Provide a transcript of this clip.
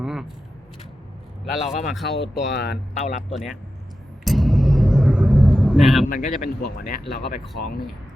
แล้วเราก็มาเข้าตัวเต้ารับตัวเนี้ย นะครับ มันก็จะเป็นห่วงแบบเนี้ย เราก็ไปคล้องนี่